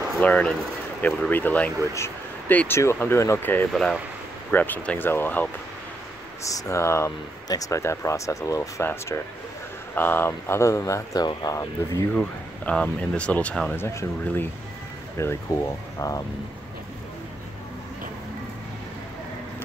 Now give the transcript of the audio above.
Learn and be able to read the language. Day two, I'm doing okay, but I'll grab some things that will help expedite that process a little faster. Other than that, though, the view in this little town is actually really, really cool.